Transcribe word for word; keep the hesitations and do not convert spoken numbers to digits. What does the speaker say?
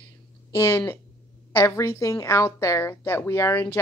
In everything out there that we are ingesting.